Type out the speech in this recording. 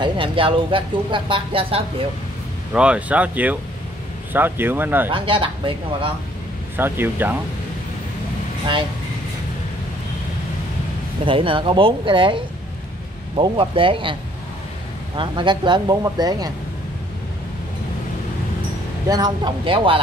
Thủy này em giao lưu các chú các bác giá 6 triệu. Rồi 6 triệu. 6 triệu mấy anh ơi. Bán giá đặc biệt nha bà con. 6 triệu chẳng. Này. Cái thủy này nó có 4 cái đế. 4 bắp đế nha. Đó, nó rất lớn, 4 bắp đế nha. Chứ nó không trồng chéo qua.